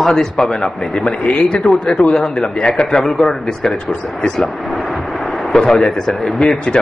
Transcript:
হাদিস পাবেন আপনি যে মানে এইটা একটু উদাহরণ দিলাম যে একা ট্রাভেল করাটা ডিসকারেজ করছে ইসলাম। কোথাও যাইতেছেন, বিরাট।